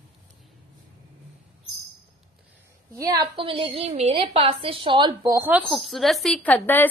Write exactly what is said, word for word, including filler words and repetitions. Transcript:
ये आपको मिलेगी मेरे पास से शॉल, बहुत खूबसूरत सी खद्दर।